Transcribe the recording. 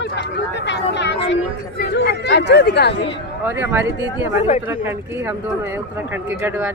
अच्छा दिखा दी। और ये हमारी दीदी हमारी उत्तराखंड की, हम दोनों हैं उत्तराखंड के गढ़वाल।